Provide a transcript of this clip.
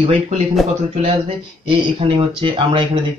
Divide করলে এখানে কত চলে আসবে? এখানে হচ্ছে আমরা এখানে।